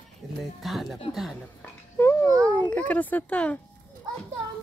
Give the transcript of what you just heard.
ثعلب ثعلب. Как красота.